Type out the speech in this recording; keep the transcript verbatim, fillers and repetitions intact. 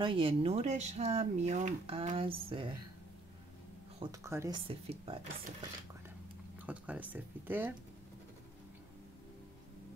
برای نورش هم میام از خودکار سفید باید استفاده کنم. خودکار سفیده.